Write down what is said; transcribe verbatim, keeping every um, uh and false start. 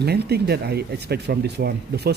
Main thing that I expect from this one, the first.